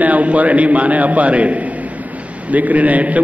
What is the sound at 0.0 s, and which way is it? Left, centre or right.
A man's voice, right.